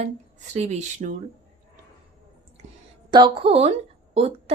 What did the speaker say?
শ্রী বিষ্ণুর। তখন।